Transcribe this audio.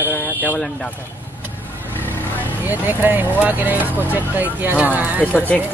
लग रहा है डबल अंडा का। ये देख रहे हैं हुआ कि नहीं, इसको चेक किया जा रहा है। इसको चेक।